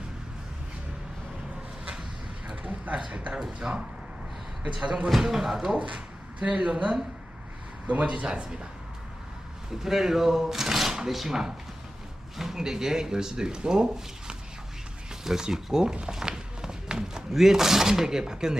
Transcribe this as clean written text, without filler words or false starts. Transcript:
이렇게 하고 잘 따라오죠. 자전거 세워놔도 트레일러는 넘어지지 않습니다. 트레일러 내시망 통풍되게 열 수도 있고 열 수 있고, 위에도 통풍되게 바뀌었네요.